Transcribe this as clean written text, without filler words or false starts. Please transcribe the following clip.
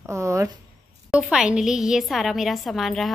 और तो फाइनली ये सारा मेरा सामान रहा।